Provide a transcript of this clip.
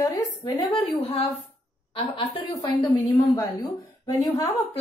Here is whenever you have, after you find the minimum value, when you have a